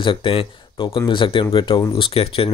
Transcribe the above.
सकते हैं, टोकन मिल सकते हैं उनके, तो उसके एक्सचेंज।